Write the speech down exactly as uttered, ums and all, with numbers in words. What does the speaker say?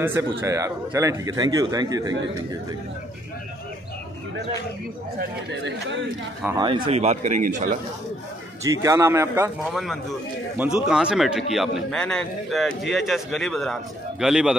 इनसे पूछा है यार। चलें ठीक है, thank you thank you thank you thank you thank you. हाँ हाँ, इनसे भी बात करेंगे इंशाल्लाह। जी क्या नाम है आपका? मोहम्मद मंजूर। मंजूर, कहाँ से मैट्रिक किया आपने? मैंने जी एच एस गली बदरान से। गली बदरान।